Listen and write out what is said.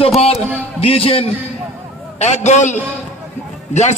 দিয়েছেন এক গোল।